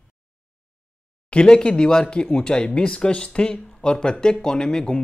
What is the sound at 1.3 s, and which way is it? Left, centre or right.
Speech, left.